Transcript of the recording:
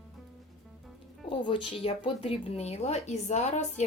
Овочі я подрібнила і зараз я